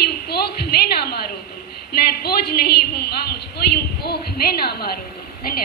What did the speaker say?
यूं कोख में ना मारो तुम, मैं बोझ नहीं हूँ माँ, मुझको यूं कोख में ना मारो तुम। धन्यवाद।